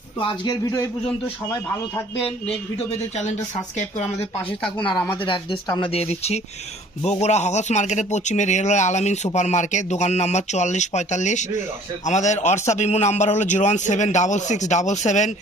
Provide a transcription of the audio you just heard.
তো আজকের ভিডিও এই পর্যন্ত, সবাই ভালো থাকবেন। নেক্সট ভিডিও পেতে চ্যানেলটা সাবস্ক্রাইব করে আমাদের পাশে থাকুন। আর আমাদের অ্যাড্রেসটা আমরা দিয়ে দিচ্ছি, বগুড়া হকার্স মার্কেটের পশ্চিমে রেলওয়ে আলামিন সুপার মার্কেট, দোকান নাম্বার 44-45। আমাদের WhatsApp imo number হলো 0176677।